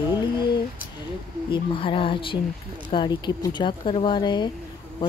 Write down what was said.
लिए। ये महाराज इन गाड़ी की पूजा करवा रहे हैं। और।